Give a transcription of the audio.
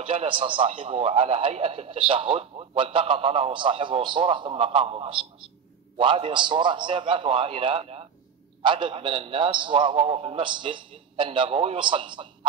وجلس صاحبه على هيئة التشهد، والتقط له صاحبه صورة ثم قام ومشى. وهذه الصورة سيبعثها إلى عدد من الناس وهو في المسجد النبوي يصلي.